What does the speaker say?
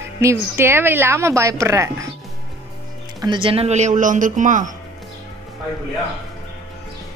நீ தேவையில்லாம பயப்படுற. அந்த ஜன்னல் வழியா உள்ள வந்திருக்குமா? வாய்ப்பு இல்லையா?